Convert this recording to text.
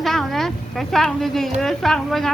สร้างนะ ไปสร้างดีๆ เลย สร้างด้วยนะ